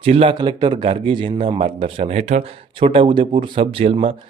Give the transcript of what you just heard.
જિલ્લા કલેક્ટર ગાર્ગી જૈનના માર્ગદર્શન હેઠળ છોટાઉદેપુર સબ જેલમાં.